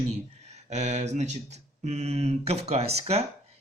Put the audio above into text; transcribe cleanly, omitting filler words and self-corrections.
Значить, Кавказька.